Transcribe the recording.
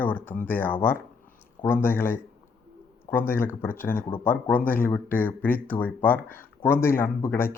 அவர் தந்தை ஆவார். குழந்தைகளுக்கு பிரச்சனைகள் கொடுப்பார். குழந்தைகளை விட்டு பிரித்து வைப்பார். குழந்தைகள் அன்பு கிடைக்க.